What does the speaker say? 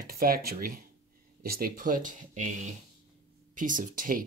At the factory is they put a piece of tape.